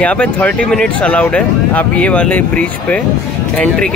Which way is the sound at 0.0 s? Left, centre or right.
Centre.